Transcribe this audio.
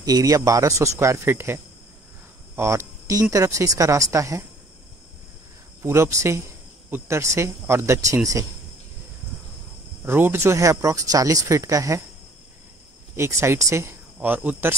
Area 1200 square feet है और तीन तरफ से इसका रास्ता है, पूरब से, उत्तर से और दक्षिण से। रोड जो है अप्रॉक्स 40 फीट का है एक साइड से, और उत्तर।